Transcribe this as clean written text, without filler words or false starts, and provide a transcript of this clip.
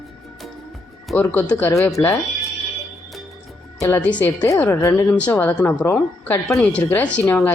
ஒரு கொத்து கருவேப்பிலை எல்லாத்தையும் சேர்த்து ஒரு 2 நிமிஷம் வதக்கின அப்புறம் கட் பண்ணி வச்சுருக்கிற சின்ன வெங்காயம்.